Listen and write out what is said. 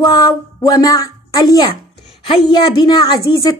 الواو ومع الياء. هيا بنا عزيزي.